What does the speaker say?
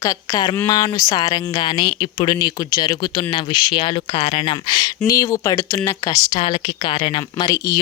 కర్మానుసారంగానే ఇప్పుడు నీకు జరుగుతున్న విషయాలు కారణం, నీవు పడుతున్న కష్టాలకి కారణం. మరి ఈ